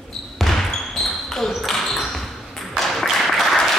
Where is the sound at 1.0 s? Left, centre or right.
Centre.